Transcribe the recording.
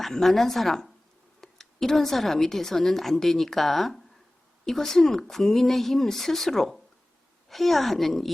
만만한 사람, 이런 사람이 돼서는 안 되니까 이것은 국민의힘 스스로 해야 하는.